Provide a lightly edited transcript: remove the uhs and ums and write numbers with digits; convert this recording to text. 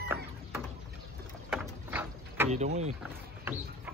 Gì đúng rồi.